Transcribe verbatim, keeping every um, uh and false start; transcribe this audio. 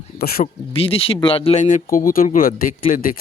দর্শক, বিদেশি ব্লাড লাইনের কবুতরগুলো দেখলে দেখে।